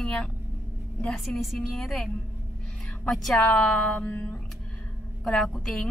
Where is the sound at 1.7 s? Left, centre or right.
Centre.